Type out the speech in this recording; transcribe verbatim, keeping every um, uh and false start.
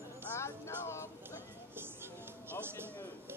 I know I'm saying. Smoking good.